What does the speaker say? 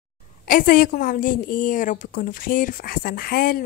ازيكم عاملين إيه؟ يا رب تكونوا بخير في أحسن حال.